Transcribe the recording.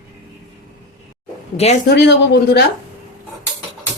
Gas ধরিয়ে দেবো বন্ধুরা।